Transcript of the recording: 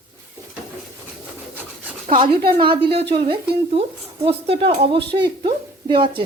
কাজুটা না দিলেও চলবে, কিন্তু পোস্তটা অবশ্যই একটু দেওয়ার চেষ্টা।